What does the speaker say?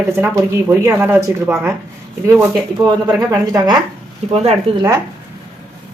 பட்டுச்சுன்னா பொறுக்கி பொறுக்கி அந்தாண்ட வச்சுட்டு இருப்பாங்க. இதுவே ஓகே. இப்போ வந்து பாருங்க, பிணைஞ்சிட்டாங்க. இப்போ வந்து அடுத்ததுல.